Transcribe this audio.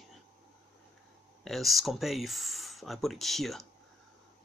As compared if I put it here.